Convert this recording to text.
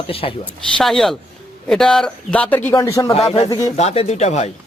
শাহিওয়াল। শাহিওয়াল। এটার দাঁতের কি কন্ডিশন বা দাঁত হয়েছে কি? দাঁতে দুইটা ভাই।